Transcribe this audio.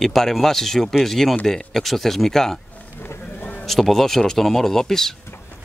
Οι παρεμβάσεις οι οποίες γίνονται εξωθεσμικά στο ποδόσφαιρο, στο νομό Ροδόπης.